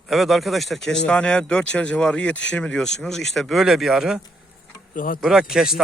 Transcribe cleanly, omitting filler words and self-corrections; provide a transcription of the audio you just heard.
Evet arkadaşlar, kestaneye 4 çerçeve arı yetişir mi diyorsunuz? İşte böyle bir arı. Rahat. Bırak.